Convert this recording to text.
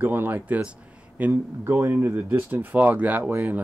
Going like this and going into the distant fog that way, and